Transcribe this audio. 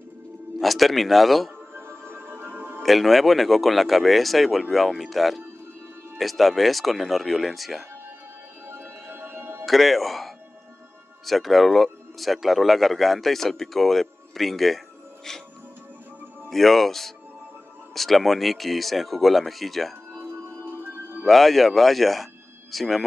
¿Has terminado? El nuevo negó con la cabeza y volvió a vomitar, esta vez con menor violencia. Creo. Se aclaró la garganta y salpicó de pringue. Dios, exclamó Nicky y se enjugó la mejilla. Vaya, vaya, si me